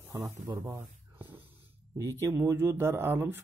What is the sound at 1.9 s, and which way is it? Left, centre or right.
Speech, right.